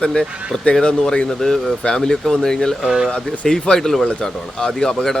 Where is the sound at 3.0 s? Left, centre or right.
Left.